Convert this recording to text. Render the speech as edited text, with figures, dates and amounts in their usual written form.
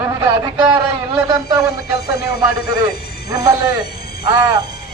ನಿಮಗೆ ಅಧಿಕಾರ ಇಲ್ಲದಂತ ಒಂದು ಕೆಲಸ ನೀವು ಮಾಡಿದಿರಿ. ನಿಮ್ಮಲ್ಲಿ ಆ.